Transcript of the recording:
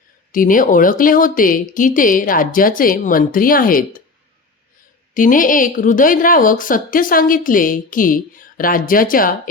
तिने ओळखले होते की ते राज्याचे मंत्री आहेत. तिने एक हृदयद्रावक सत्य सांगितले की राज्याच्या.